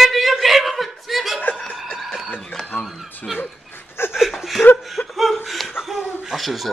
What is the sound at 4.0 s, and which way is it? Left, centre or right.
Chuckle, left.